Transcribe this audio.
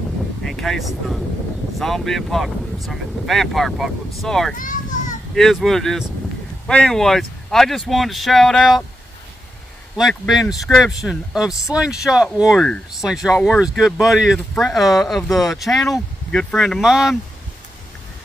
In case of the zombie apocalypse. I mean, the vampire apocalypse, sorry. Is what it is. But anyways, I just wanted to shout out, link will be in the description, of Slingshot Warrior. Slingshot Warrior is a good buddy of the channel, good friend of mine.